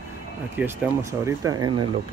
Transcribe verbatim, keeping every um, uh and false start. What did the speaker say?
Aquí estamos ahorita en el local.